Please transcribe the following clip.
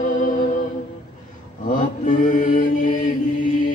अपने ही।